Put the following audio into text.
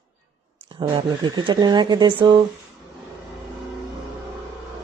હવે આપણે તીખી ચટણી નાખી દઈશું.